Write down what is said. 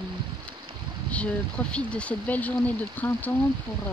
Je profite de cette belle journée de printemps pour